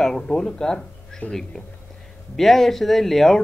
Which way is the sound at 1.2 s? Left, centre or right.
Left.